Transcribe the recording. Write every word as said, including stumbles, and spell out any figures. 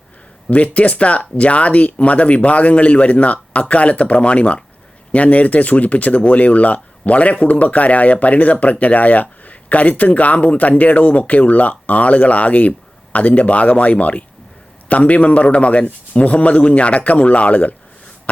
വ്യത്യസ്ത ജാതി മതവിഭാഗങ്ങളിൽ വരുന്ന അക്കാലത്തെ പ്രമാണിമാർ, ഞാൻ നേരത്തെ സൂചിപ്പിച്ചതുപോലെയുള്ള വളരെ കുടുംബക്കാരായ പരിണിതപ്രജ്ഞരായ കരുത്തും കാമ്പും തന്റെ ഇടവുമൊക്കെയുള്ള ആളുകളാകെയും അതിന്റെ ഭാഗമായി മാറി. തമ്പി മെമ്പറുടെ മകൻ മുഹമ്മദ് കുഞ്ഞടക്കമുള്ള ആളുകൾ.